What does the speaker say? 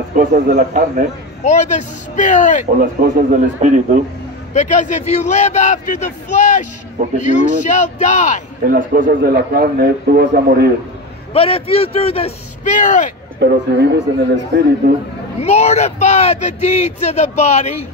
Cosas de la carne or the Spirit. O las cosas del Espíritu. Because if you live after the flesh, Porque si vives you shall die. En las cosas de la carne, tú vas a morir. But if you through the Spirit Pero si vives en el Espíritu, mortify the deeds of the body,